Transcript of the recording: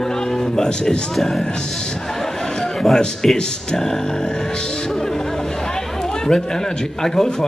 Was ist das? Was ist das? Red Energy, alkoholfrei.